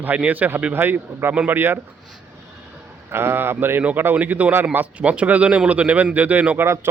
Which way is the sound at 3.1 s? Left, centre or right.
Right.